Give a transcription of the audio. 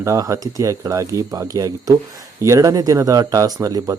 ಅತಿಥಿಗಳಾಗಿ ಭಾಗಿಯಾಗಿತ್ತು. ಎರಡನೇ ದಿನದ ಟಾಸ್ನಲ್ಲಿ.